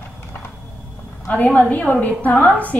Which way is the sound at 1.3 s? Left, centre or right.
Left.